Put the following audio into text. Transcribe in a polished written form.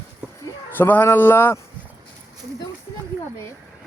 সুবহানাল্লাহ। উঠছিলাম কিভাবে?